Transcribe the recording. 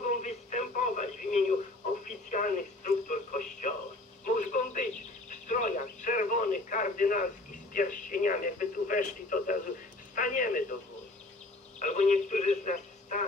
Występować w imieniu oficjalnych struktur Kościoła. Mogą być w strojach czerwonych, kardynalskich, z pierścieniami. Jakby tu weszli, to od razu wstaniemy do góry. Albo niektórzy z nas wstaną.